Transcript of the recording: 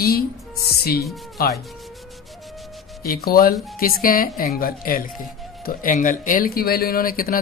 ECI equal किसके हैं, angle L के। तो एंगल L की वैल्यू इन्होंने कितना